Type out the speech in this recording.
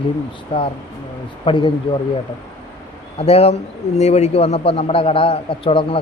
Film star സ്ഫടികം George ചേട്ടൻ. അദ്ദേഹം ഇന്ന് ഈ വഴിക്ക് വന്നപ്പോൾ നമ്മുടെ കട കച്ചവടങ്ങളൊക്കെ.